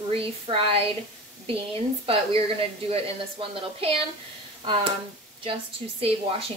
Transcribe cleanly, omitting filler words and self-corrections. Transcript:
Refried beans, but we are going to do it in this one little pan just to save washing.